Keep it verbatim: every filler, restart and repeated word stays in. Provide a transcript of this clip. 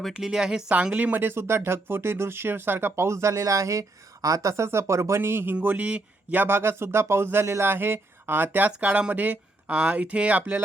भेटलेली आहे. सांगलीमध्ये सुद्धा ढगफुटी दृश्यसारखा पाऊस झालेला आहे. तसंच परभणी, हिंगोली या भागात सुद्धा पाऊस झालेला आहे. त्याच काळामध्ये इथे आपल्याला.